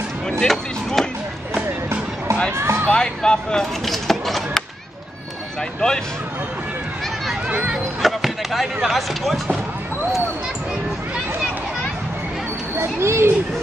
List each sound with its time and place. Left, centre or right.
0.4 s chop: centre
2.5 s a sound: right
3.0 s speech: centre
7.4 s speech: centre
8.0 s basketball bounce: centre
8.8 s speech: centre
12.7 s speech: right